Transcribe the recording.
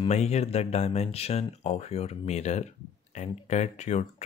Measure the dimension of your mirror and cut your